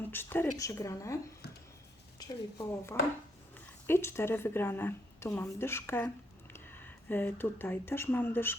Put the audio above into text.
4 przegrane, czyli połowa, i 4 wygrane. Tu mam dyszkę, tutaj też mam dyszkę.